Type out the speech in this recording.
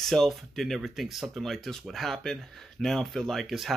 Self didn't ever think something like this would happen. Now I feel like it's happening.